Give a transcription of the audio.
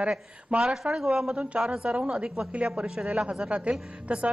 आहे. महाराष्ट्र आणि गोव्यामधून 4000हून अधिक वकील या परिषदेला हजर राहतील. तसंच.